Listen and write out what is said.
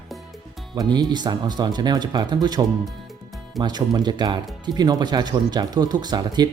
วันนี้อีสานออนซอนชาแนลจะพาท่านผู้ชม มาชมบรรยากาศที่พี่น้องประชาชนจากทั่วทุกสารทิศ